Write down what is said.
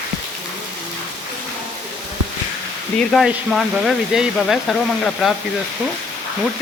தீர்காயுஷ்மான் பவ, விஜய் பவ, சர்வமங்கள பிராப்திதஸ்து.